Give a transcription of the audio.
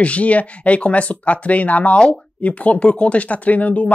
E aí começo a treinar mal, e por conta de estar treinando